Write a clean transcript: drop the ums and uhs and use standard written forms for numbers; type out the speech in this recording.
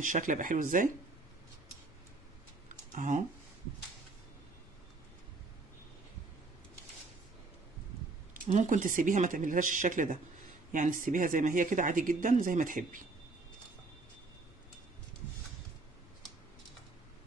الشكل يبقى حلو إزاي اهو. ممكن تسيبيها ما تعملهاش الشكل ده، يعني تسيبيها زي ما هي كده عادي جدا زي ما تحبي.